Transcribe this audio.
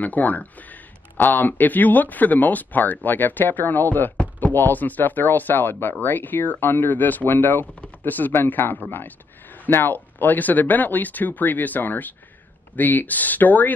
The corner. If you look for the most part, like I've tapped around all the walls and stuff, they're all solid, but right here under this window, this has been compromised. Now, like I said, there have been at least two previous owners. The story